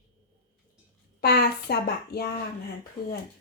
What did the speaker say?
ปลาซาบะย่างนะคะเพื่อน